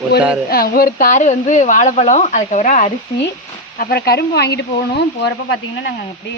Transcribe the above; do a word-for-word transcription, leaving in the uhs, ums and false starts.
ஒரு ஒரு தாறு வந்து வாழைப்பழம், அதுக்கப்புறம் அரிசி, அப்புறம் கரும்பு வாங்கிட்டு போகணும். போகிறப்ப பார்த்தீங்கன்னா நாங்கள் அப்படியே.